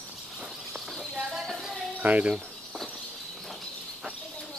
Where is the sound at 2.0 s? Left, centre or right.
Right.